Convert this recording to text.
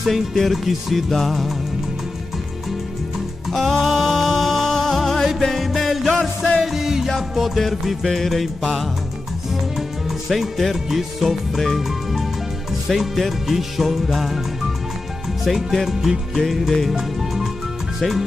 Sem ter que se dar. Ai, bem melhor seria poder viver em paz, sem ter que sofrer, sem ter que chorar, sem ter que querer, sem.